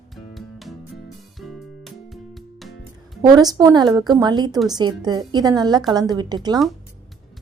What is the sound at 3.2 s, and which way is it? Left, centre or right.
A woman's voice, centre.